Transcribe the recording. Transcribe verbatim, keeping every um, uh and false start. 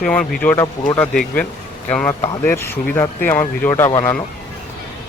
আমার ভিডিওটা পুরোটা দেখবেন, কেননা তাদের সুবিধার্থেই আমার ভিডিওটা বানানো।